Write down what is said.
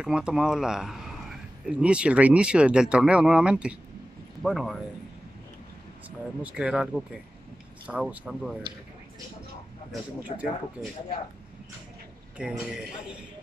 ¿Cómo ha tomado el reinicio del torneo nuevamente? Bueno, sabemos que era algo que estaba buscando desde hace mucho tiempo, que